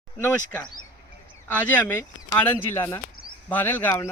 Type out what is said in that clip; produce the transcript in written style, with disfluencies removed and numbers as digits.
નમસ્કાર. આજે અમે આણંદ જિલ્લાના ભારેલ ગામના.